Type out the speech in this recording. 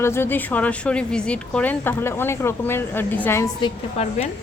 যদি সরাসরি ভিজিট করেন তাহলে অনেক রকমের ডিজাইনস দেখতে পারবেন।